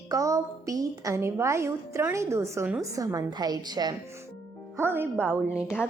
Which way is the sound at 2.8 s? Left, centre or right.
Right.